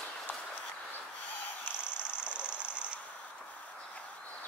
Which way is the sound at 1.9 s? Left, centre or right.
Right.